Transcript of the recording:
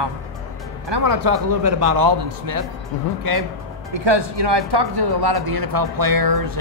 And I want to talk a little bit about Aldon Smith, okay? Because, you know, I've talked to a lot of the NFL players.